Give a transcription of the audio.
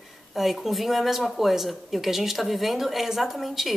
E com vinho é a mesma coisa. E o que a gente está vivendo é exatamente isso.